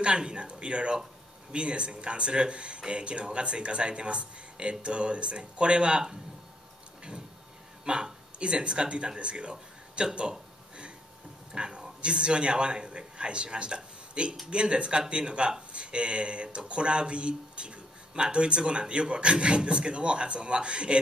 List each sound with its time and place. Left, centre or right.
0.0 s speech: right
7.8 s speech: right
11.5 s a man's voice: right